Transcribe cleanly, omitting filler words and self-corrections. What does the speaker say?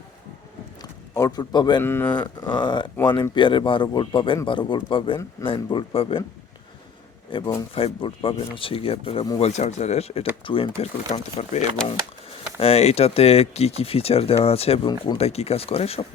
Output পাবেন 1 এম্পিয়ারের 12 volt পাবেন, 12 volt পাবেন, 9 ভোল্ট পাবেন এবং 5 ভোল্ট পাবেন হচ্ছে গিয়ে আপনারা মোবাইল চার্জারের। এটা 2 এম্পিয়ার করে টানতে পারবে। এবং এটাতে কি কি ফিচার দেওয়া আছে এবং কোনটায় কী কাজ করে সব।